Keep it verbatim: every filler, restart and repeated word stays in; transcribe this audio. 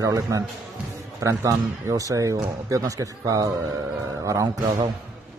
Þrjá leikmenn, Brendan, Jósey og Björn Ásgeir, hvað var angrað þá?